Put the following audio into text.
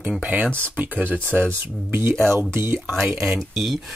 Pants because it says BLDINE.